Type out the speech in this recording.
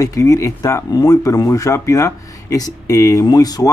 De escribir está muy pero muy rápida, es muy suave.